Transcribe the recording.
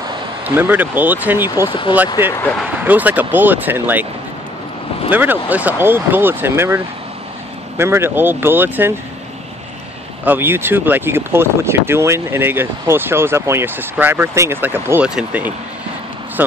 Remember the bulletin you supposed to collect it? It was like a bulletin, like, remember it's an old bulletin. Remember the old bulletin of YouTube? Like you could post what you're doing and it post shows up on your subscriber thing. It's like a bulletin thing.